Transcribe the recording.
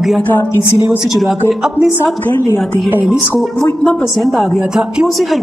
गया था, इसीलिए उसे चुरा कर अपने साथ घर ले आती है। एलिस को वो इतना पसंद आ गया था कि उसे हर